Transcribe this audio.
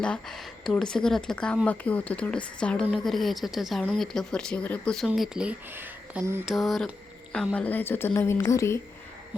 थोडंसं घरातलं काम बाकी होतं, थोडंसं झाडून वगैरे घ्यायचं होतं, झाडून घेतलं, फरशी वगैरे पुसून घेतली. त्यानंतर आम्हाला जायचं होतं नवीन घरी.